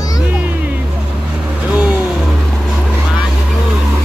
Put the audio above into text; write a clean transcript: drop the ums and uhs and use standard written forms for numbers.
Yo, maju terus.